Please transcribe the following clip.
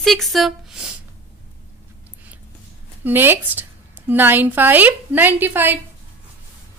6. Next 9 5 95.